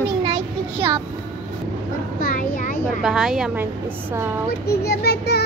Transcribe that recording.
Naik shop. Berbahaya. Berbahaya main pisau. Tidak betul.